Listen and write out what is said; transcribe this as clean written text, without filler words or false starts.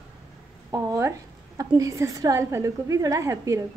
और अपने ससुराल वालों को भी थोड़ा हैप्पी रखो।